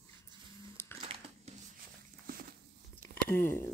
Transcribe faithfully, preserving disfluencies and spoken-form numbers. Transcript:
And